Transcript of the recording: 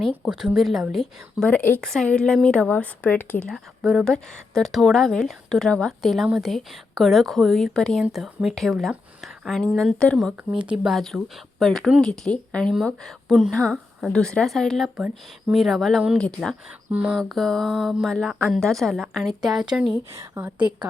आणि कोथिंबीर लावली. बरं, एक साईडला मी रवा स्प्रेड केला, बरोबर. तर थोडा वेळ तो रवा तेलामध्ये कडक होईपर्यंत मी ठेवला आणि नंतर मग मी ती बाजू पलटून घेतली आणि मग पुन्हा दुसऱ्या साईडला पण मी रवा लावून घेतला. मग मला अंदाज आला आणि त्याच्याने ते.